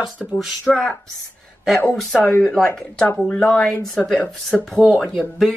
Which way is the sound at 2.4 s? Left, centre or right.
Centre.